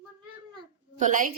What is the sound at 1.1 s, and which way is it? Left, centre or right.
Speech, right.